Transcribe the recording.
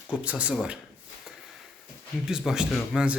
Qupçası var. Biz başlayırıq. Mənzil.